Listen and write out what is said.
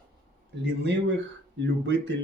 Лінивих любителів.